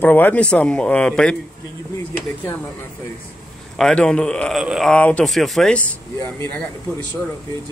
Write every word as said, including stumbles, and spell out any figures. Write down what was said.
Provide me some uh, paper. Can you, can you please get the camera out my face? I don't uh, out of your face. Yeah, I mean, I got to put a shirt up here.